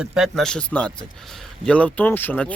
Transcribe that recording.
5 на 16. Дело в том, що на